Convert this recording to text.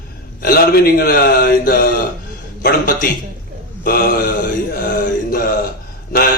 எல்லாருமே நீங்கள் இந்த படம் பற்றி இந்த நான்.